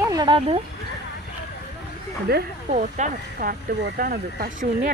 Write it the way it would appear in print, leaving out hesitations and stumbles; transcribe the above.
അല്ലടാ, അത് പോത്താണ്, കാട്ടുപോത്താണത്, പശുണ്ണി.